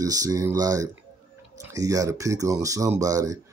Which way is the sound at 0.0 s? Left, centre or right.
Centre.